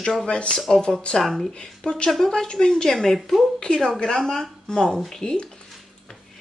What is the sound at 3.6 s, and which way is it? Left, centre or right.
Speech, centre.